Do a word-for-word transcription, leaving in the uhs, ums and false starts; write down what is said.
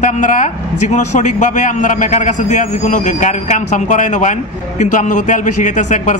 আপনারা যে কোনো সঠিকভাবে আপনারা মেকার কাছে দিয়া যে কোনো গাড়ির কাম সাম করাই নেবেন, কিন্তু আপনাকে তেল বেশি খাইতেছে একবার।